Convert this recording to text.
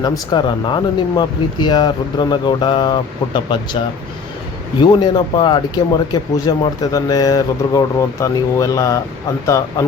ನಮಸ್ಕಾರ, ನಾನು ನಿಮ್ಮ ಪ್ರೀತಿಯ ರುದ್ರನಗೌಡ ಪುಟ್ಟಪ್ಪಜ್ಜ. ಇವನೇನಪ್ಪ ಅಡಿಕೆ ಮರಕ್ಕೆ ಪೂಜೆ ಮಾಡ್ತಿದ್ದಾನೆ ರುದ್ರಗೌಡರು ಅಂತ ನೀವು ಎಲ್ಲ ಅಂತ.